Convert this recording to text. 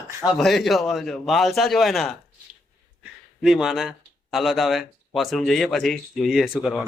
આ ભાઈ જોવાનું છે, બાલસા જોવાય ના નહીં માને. હાલો તો હવે વોશરૂમ જઈએ, પછી જોઈએ શું કરવાનું.